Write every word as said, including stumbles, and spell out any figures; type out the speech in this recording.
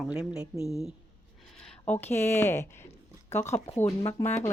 เล่มเล็กนี้ โอเค ก็ขอบคุณมาก ๆ